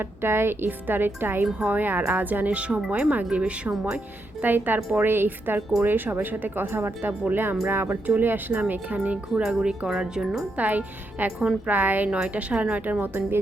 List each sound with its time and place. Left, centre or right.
0.0 s a woman's voice: right
1.5 s a woman's voice: right
4.5 s a woman's voice: right
8.0 s a woman's voice: right
9.3 s wind chime: centre
10.6 s a woman's voice: right